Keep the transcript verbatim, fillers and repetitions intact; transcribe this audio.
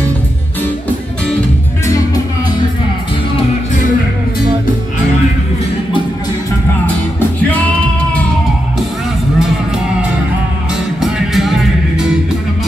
Big up Mama Africa and all the children. All right, this is Bombastically Chaka. Rastafari. Highly, highly.